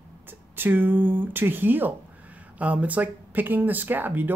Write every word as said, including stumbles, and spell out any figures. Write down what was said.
to, to heal. Um, it's like picking the scab. You don't.